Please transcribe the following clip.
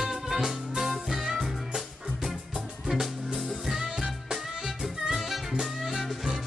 (no speech)